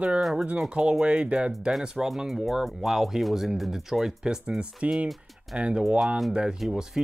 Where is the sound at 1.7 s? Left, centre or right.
Centre.